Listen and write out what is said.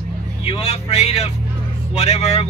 You are afraid of whatever.